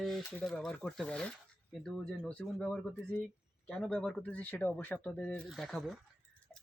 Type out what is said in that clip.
সেটা ব্যবহার করতে পারে। কিন্তু যে নসিমন ব্যবহার করতেছি, কেন ব্যবহার করতেছি সেটা অবশ্যই আপনাদের দেখাবো।